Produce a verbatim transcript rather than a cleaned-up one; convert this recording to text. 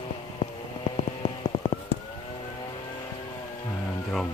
Drone.